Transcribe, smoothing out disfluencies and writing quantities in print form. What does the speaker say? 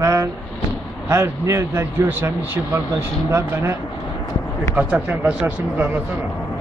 Ben her nerede görsem iki kardeşimde bana Kaçarken karşılaştığımızı anlatsana.